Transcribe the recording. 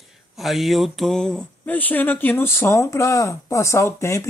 Aí eu tô mexendo aqui no som para passar o tempo.